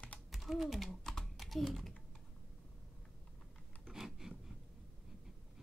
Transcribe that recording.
Polo. Egg.